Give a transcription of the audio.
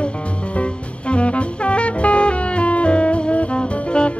(no speech)